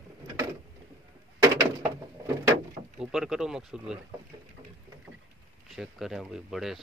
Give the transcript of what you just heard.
ऊपर करो मकसूद भाई, चेक करें भाई बड़े।